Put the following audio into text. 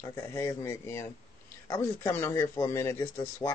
Okay, hey, it's me again. I was just coming on here for a minute just to swap.